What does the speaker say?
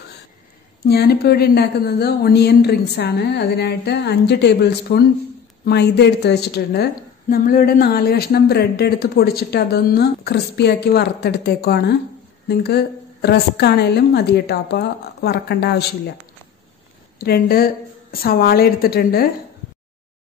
ഞാനിപ്പോൾ ഇവിടെ ഉണ്ടാക്കുന്നത് ഒണിയൻ റിങ്സ് ആണ്. അതിനായിട്ട് 5 ടേബിൾ സ്പൂൺ മൈദ എടുത്ത് വെച്ചിട്ടുണ്ട്. നമ്മളിവിടെ 4 കഷ്ണം ബ്രെഡ് എടുത്ത് പൊടിച്ചിട്ട് അതൊന്ന് ക്രിസ്പിയാക്കി വറുത്തെടുത്തേക്കുവാണ്. നിങ്ങൾക്ക് റസ്ക് ആണേലും മതി കേട്ടോ, അപ്പോൾ വറക്കേണ്ട ആവശ്യമില്ല. 2 സവാള എടുത്തിട്ടുണ്ട്.